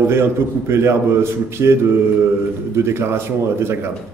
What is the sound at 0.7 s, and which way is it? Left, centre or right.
A man's voice, right.